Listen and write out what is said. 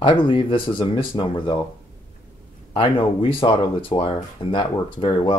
I believe this is a misnomer though. I know we solder Litz wire and that works very well.